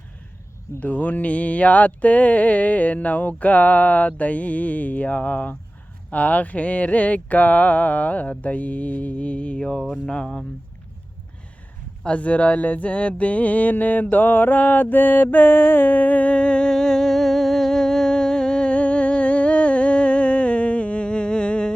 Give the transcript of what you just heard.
দুনিয়াতে নৌকা দইয়া আখেরে কাদাইও না। আজরাইল যেদিন দরা দেবে।